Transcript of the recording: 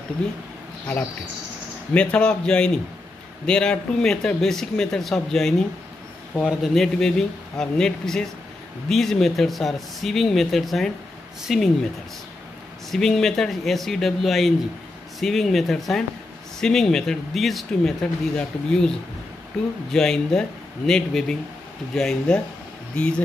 To be adopted. Method of joining. There are two basic methods of joining for the net webbing or net pieces. These methods are sewing methods and seaming methods. Sewing methods, SEWING, sewing methods and seaming method. These two methods, these are to be used to join the net webbing, to join these.